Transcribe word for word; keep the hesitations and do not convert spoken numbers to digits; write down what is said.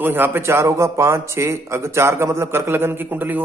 तो यहाँ पे चार होगा, पांच छह, अगर चार का मतलब कर्क लगन की कुंडली हो।